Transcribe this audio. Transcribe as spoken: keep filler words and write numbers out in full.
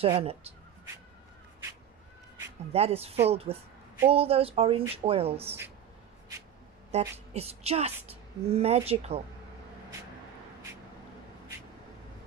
Turn it. And that is filled with all those orange oils. That is just magical.